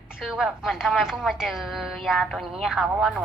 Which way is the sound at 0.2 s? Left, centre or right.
Centre.